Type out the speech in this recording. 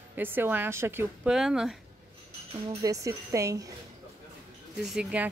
Ver se eu acho aqui o pano. Vamos ver se tem. Desligar.